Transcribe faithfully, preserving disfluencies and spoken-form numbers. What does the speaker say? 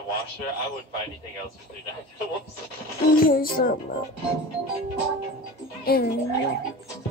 Washer, I wouldn't buy anything else for three ninety-nine. And here's the remote. And yeah.